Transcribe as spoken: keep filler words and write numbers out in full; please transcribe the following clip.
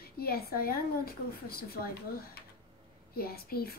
Yes, I am going to go for survival. Yes, P.